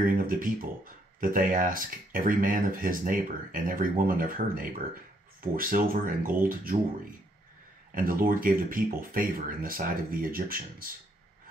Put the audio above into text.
Of the people, that they ask every man of his neighbor and every woman of her neighbor for silver and gold jewelry. And the Lord gave the people favor in the sight of the Egyptians.